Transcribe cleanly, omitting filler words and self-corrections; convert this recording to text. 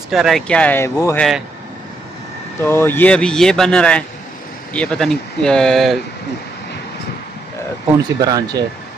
है क्या है वो है। तो ये अभी ये बन रहा है, ये पता नहीं कौन सी ब्रांच है।